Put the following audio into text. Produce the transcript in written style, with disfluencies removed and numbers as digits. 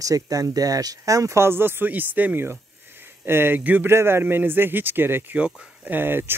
Gerçekten değer. Hem fazla su istemiyor. Gübre vermenize hiç gerek yok.